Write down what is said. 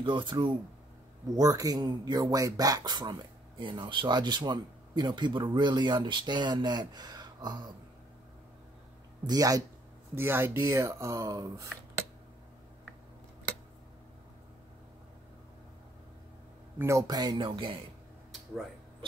Go through working your way back from it, you know. So I just want, you know, people to really understand that the idea of no pain, no gain. Right.